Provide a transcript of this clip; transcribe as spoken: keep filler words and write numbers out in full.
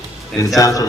నేను చేస్తాను.